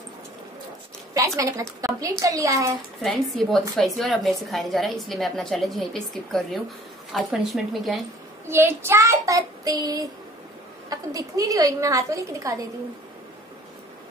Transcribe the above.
Friends, मैंने अपना complete कर लिया है। फ्रेंड्स, ये बहुत स्पाइसी और अब मेरे से खाया नहीं जा रहा है, इसलिए मैं अपना चैलेंज यहीं पे स्किप कर रही हूँ। आज पनिशमेंट में क्या है? ये चाय पत्ती आपको दिख नहीं रही होगी, मैं हाथ में लेके दिखा देती हूँ।